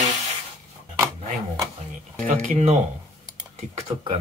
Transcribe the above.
ないもん、他に。ヒカキンの TikTok。